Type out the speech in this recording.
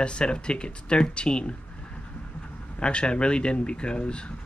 Set of tickets, 13. Actually, I really didn't because